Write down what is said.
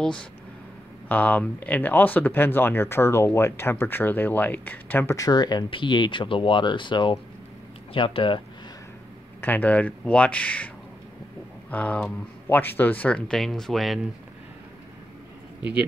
And it also depends on your turtle what temperature they like, temperature and pH of the water. So you have to kind of watch those certain things when you get